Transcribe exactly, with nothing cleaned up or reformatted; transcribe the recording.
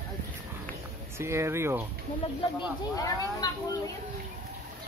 Si Erio. Nalaglag D J. Eric Makulit.